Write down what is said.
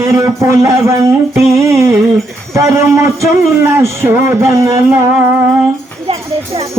మెరుపుల వంటి తరుముచున్న శోధనలో.